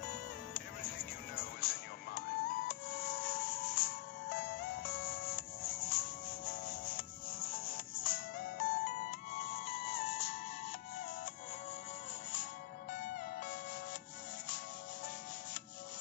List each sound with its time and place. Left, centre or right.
0.0 s music: left
12.9 s music: left